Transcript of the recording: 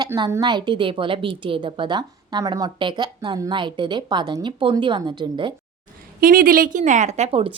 നന്നായിട്ട് ഇതേപോലെ ബീറ്റ് ചെയ്തപ്പോൾ ഇതാ നമ്മുടെ മുട്ടയൊക്കെ നന്നായിട്ട് ഇതേ പതഞ്ഞ് പൊന്തി വന്നിട്ടുണ്ട്. ഇനി ഇതിലേക്ക് നേരത്തെ പൊടിച്ച്